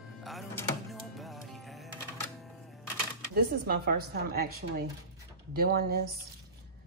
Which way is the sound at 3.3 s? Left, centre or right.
Right.